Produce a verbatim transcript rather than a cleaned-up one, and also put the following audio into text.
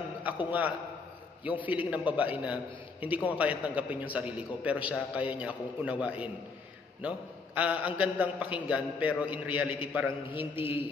Ako nga, yung feeling ng babae na hindi ko nga kaya tanggapin yung sarili ko, pero siya kaya niya akong unawain, no? Ah, ang gandang pakinggan, pero in reality parang hindi.